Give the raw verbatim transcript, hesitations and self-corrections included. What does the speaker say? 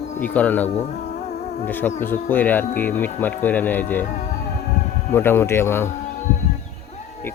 ই করা লাগবো, যে সব কিছু কইরা আর কি মিটমাট কইরা নেয় যে মোটামুটি আমার।